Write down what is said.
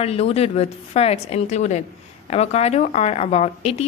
Loaded with fats included. Avocado are about 80.